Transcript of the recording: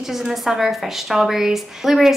Peaches in the summer, fresh strawberries, blueberries.